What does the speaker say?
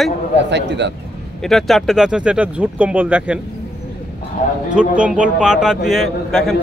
চারটি দাঁত। এটা চারটে দাঁত হচ্ছে। এটা ঝুট কম্বল দেখেন, ঝুট কম্বল পাটা দিয়ে দেখেন।